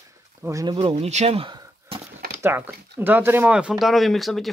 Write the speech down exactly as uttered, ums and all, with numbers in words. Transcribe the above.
To už nebudou ničem. Tak, dále tady máme fontánový mix, aby ti.